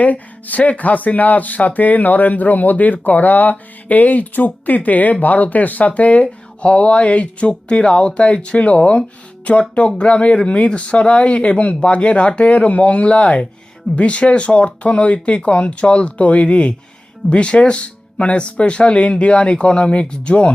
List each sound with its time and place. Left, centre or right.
0.0 s speech: left